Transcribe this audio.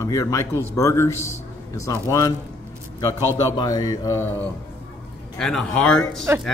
I'm here at Michael's Burgers in San Juan. Got called out by Anna Hart.